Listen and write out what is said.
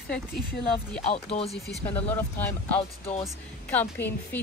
Perfect if you love the outdoors, if you spend a lot of time outdoors, camping,